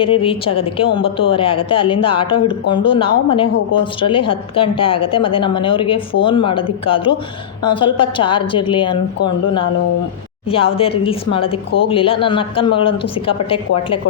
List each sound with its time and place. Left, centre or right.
0.0 s a woman's voice: centre